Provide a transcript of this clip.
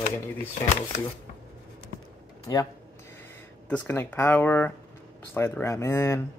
Like any of these channels do. Yeah. Disconnect power, slide the RAM in.